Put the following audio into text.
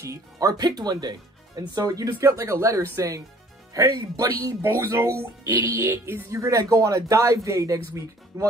are picked one day. And so you just get like a letter saying, hey buddy, bozo, idiot, you're gonna go on a dive day next week.